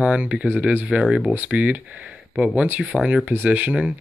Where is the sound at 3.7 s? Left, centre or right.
Centre.